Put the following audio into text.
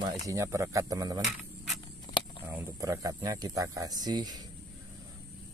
Isinya perekat teman-teman. Nah, untuk perekatnya kita kasih.